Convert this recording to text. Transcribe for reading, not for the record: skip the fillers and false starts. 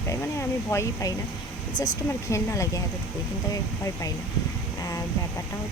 পাই, মানে আমি ভয়ই পাই না, জাস্ট আমার ঘেন্না লাগে এতটুকুই, কিন্তু আমি ভয় পাই না। ব্যাপারটা।